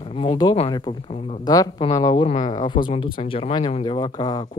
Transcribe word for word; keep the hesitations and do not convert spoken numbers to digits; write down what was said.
Moldova, în Republica Moldova, dar până la urmă au fost vânduți în Germania undeva ca cu.